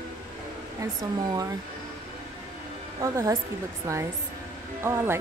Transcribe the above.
And some more. Oh, the husky looks nice. Oh, I like